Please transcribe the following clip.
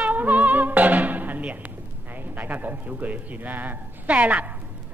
阿娘，唉，大家講少句就算啦。石立。